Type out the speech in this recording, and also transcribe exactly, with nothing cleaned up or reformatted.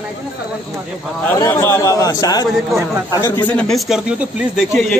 अरे वाह वाह वाह, शायद अगर किसी ने मिस कर दी हो तो प्लीज देखिए ये।